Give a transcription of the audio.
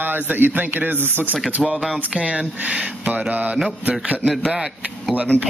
Size that you think it is. This looks like a 12-ounce can, but nope, they're cutting it back. 11.